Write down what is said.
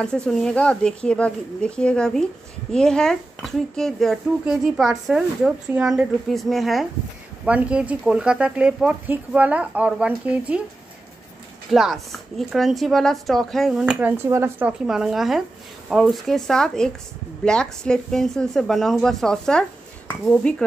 से सुनिएगा और देखिएगा भी। ये है 2 kg parcel जो 300 रुपीज़ में है। 1 kg Kolkata clay pot thick वाला और 1 kg glass. ये क्रंची वाला स्टॉक है, उन्होंने क्रंची वाला स्टॉक ही मांगा है। और उसके साथ एक black slate pencil से बना हुआ सॉसर, वो भी।